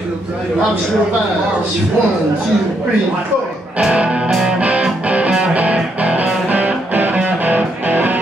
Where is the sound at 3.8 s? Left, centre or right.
Right.